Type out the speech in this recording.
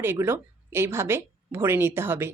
এগুলো এইভাবে ভরে নিতে হবে।